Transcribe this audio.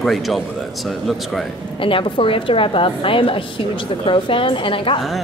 Great job with it, so it looks great. And now before we have to wrap up, I am a huge The Crow fan, and I got